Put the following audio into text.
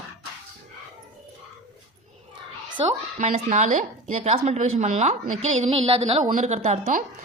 So minus 4. இதை cross multiplication பண்ணலாம். இந்த கீழே எதுவுமே இல்லாததுனால 1 இருக்கிறது அர்த்தம்.